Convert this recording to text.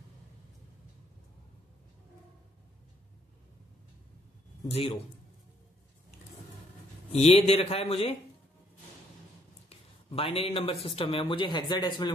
0। ये दे रखा है मुझे binary number system में, मुझे हेक्साडेसिमल।